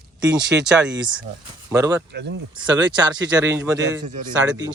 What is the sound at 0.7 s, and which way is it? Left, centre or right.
A man's voice, centre.